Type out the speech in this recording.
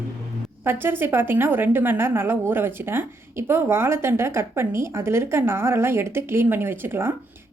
பச்சரிசி பார்த்திங்கன்னா ஒரு 2 மணி நேரம் நல்லா ஊற வச்சுட்டேன். இப்போது வாழைத்தண்டை கட் பண்ணி அதில் இருக்க நாரெல்லாம் எடுத்து க்ளீன் பண்ணி வச்சுக்கலாம்.